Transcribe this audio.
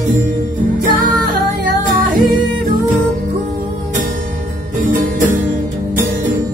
Cahaya hidupku.